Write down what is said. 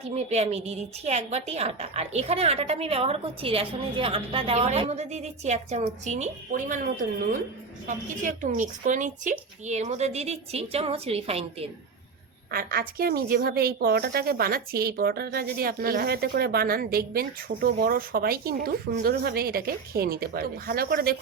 মেপে আমি দিয়ে দিচ্ছি এক বাটি আটা। আর এখানে আটাটা আমি ব্যবহার করছি রেশনে যে আটাটা দেওয়া হয়। এর মধ্যে দিয়ে দিচ্ছি 1 চামচ চিনি, পরিমাণ মতো নুন, সব কিছু একটু মিক্স করে নিচ্ছি। দিয়ে এর মধ্যে দিয়ে দিচ্ছি 2 চামচ রিফাইন তেল। আর আজকে আমি যেভাবে এই পরোটাটাকে বানাচ্ছি, এই পরোটাটা যদি আপনারা এইভাবে করে বানান, দেখবেন ছোট বড় সবাই কিন্তু সুন্দরভাবে এটাকে খেয়ে নিতে পারবে। ভালো করে দেখুন।